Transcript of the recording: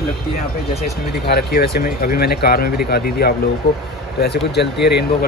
लगती है यहाँ पे, जैसे इसमें भी दिखा रखी है, वैसे मैं अभी मैंने कार में भी दिखा दी थी आप लोगों को। तो ऐसे कुछ जलती है रेनबो।